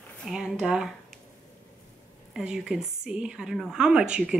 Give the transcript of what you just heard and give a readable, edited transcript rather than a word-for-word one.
And as you can see, I don't know how much you can